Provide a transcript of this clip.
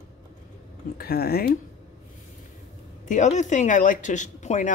Okay. The other thing I like to point